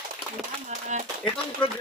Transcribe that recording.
Salamat. Itong programa.